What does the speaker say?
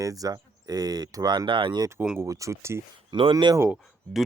Neza, tubandanye twunga ubucuti noneho.